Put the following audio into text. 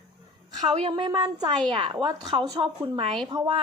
เขายังไม่มั่นใจอะว่าเขาชอบคุณไหมเพราะว่า